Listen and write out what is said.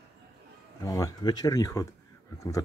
Máme večerní chod. Tak tomu tak.